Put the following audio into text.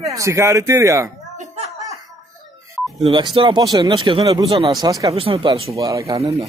Συγχαρητήρια. Εν τω μεταξύ τώρα πάω σε νέος και δούνε μπλούζα Αναστάσκα, ποιος θα με πάρει σοβαρά, κανένας.